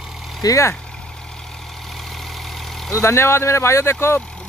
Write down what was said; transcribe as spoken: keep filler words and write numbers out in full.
ठीक है। तो धन्यवाद मेरे भाइयों। देखो।